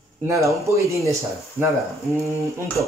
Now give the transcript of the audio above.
Nada, un poquitín de sal, nada, un toque.